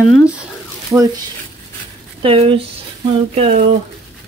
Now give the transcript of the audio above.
Which those will go.